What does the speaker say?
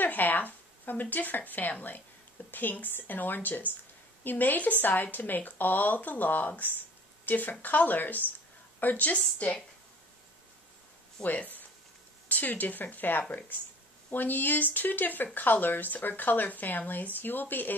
Other half from a different family, the pinks and oranges. You may decide to make all the logs different colors or just stick with two different fabrics. When you use two different colors or color families, you will be